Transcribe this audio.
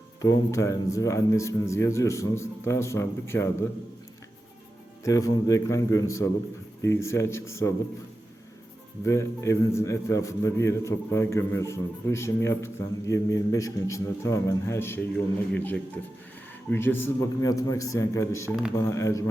Doğum tarihinizi ve anne isminizi yazıyorsunuz. Daha sonra bu kağıdı telefonunuzda ekran görüntüsü alıp, bilgisayar çıktısı alıp ve evinizin etrafında bir yere toprağa gömüyorsunuz. Bu işlemi yaptıktan 20-25 gün içinde tamamen her şey yoluna girecektir. Ücretsiz bakım yapmak isteyen kardeşlerim bana Ercüment